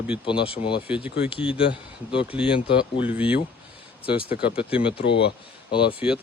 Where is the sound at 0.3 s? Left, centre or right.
Left.